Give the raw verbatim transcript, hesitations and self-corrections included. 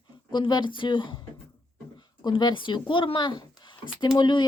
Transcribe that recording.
Конверсію, конверсію корма, стимулює.